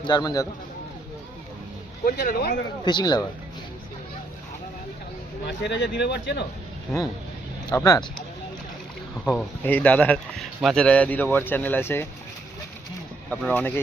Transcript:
German জাদু। কোন channel তোমার? ফিশিং লাভার। মাছের রাজা দিলে পারছে না। হুম, আপনার? ও, এই দাদার মাছের রাজা দিল বর চ্যানেল আছে, আপনারা অনেকেই।